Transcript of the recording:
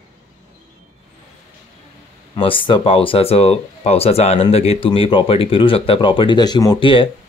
मस्त पावसाचा आनंद घेत तुम्ही प्रॉपर्टी फिरू शकता. प्रॉपर्टी तशी मोठी आहे.